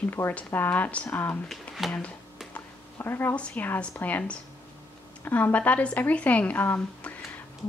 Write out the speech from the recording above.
Looking forward to that, and whatever else he has planned. But that is everything.